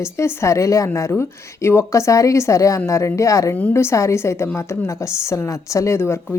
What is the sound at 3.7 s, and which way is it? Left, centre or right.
A woman's voice, left.